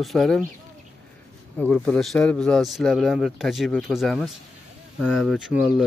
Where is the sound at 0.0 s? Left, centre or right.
Centre.